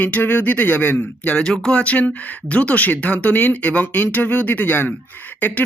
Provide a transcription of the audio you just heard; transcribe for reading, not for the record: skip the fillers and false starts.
Interview দিতে যাবেন। যারা যোগ্য আছেন, দ্রুত সিদ্ধান্ত নিন এবং ইন্টারভিউ দিতে যান। একটি।